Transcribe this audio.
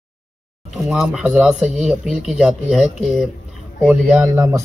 तमाम हज़रात से यही अपील की जाती है कि औलिया अल्लाह।